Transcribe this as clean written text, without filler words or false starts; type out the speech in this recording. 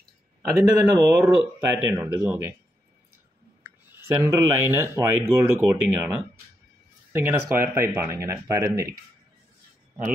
അതിന്റെ തന്നെ വേറൊരു പാറ്റേൺ ഉണ്ട്. ഇത് നോക്കേ, Central line white gold coating ആണ്. ഇതിങ്ങനെ സ്ക്വയർ ടൈപ്പാണ്, ഇങ്ങനെ പരന്നിരിക്കും. നല്ല.